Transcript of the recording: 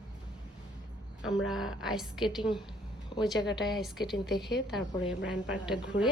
আমরা ice skating ওই জায়গাটায় আইস স্কেটিং দেখে তারপরে ব্রায়ান্ট পার্কটা ঘুরে।